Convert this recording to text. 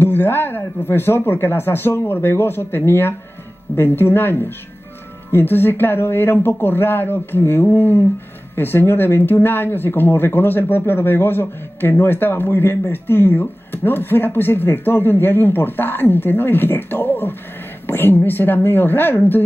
Dudara el profesor, porque a la sazón Orbegozo tenía 21 años. Y entonces, claro, era un poco raro que un señor de 21 años, y como reconoce el propio Orbegozo, que no estaba muy bien vestido, ¿no?, fuera pues el director de un diario importante, ¿no? El director. Bueno, eso era medio raro. Entonces